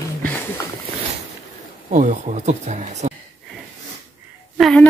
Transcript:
او يا خويا طبت أنا. احنا.